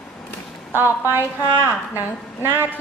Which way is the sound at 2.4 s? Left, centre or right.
Right.